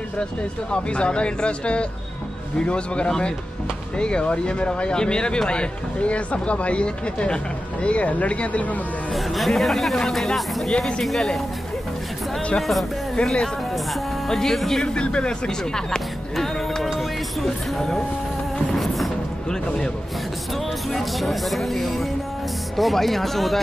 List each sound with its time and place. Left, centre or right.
0.7 s speech: left
9.1 s speech: centre
12.5 s speech: centre
13.1 s speech: centre
16.3 s music: centre
17.4 s speech: centre
18.7 s music: centre
20.9 s speech: centre